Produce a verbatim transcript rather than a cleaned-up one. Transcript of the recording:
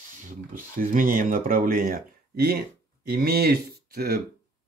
с изменением направления. И имеет